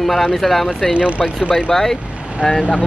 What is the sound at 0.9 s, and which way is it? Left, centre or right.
Speech, right.